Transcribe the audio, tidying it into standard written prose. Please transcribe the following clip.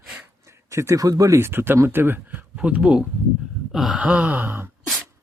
Чи ти футболіст? Тут там у тебе футбол. Ага.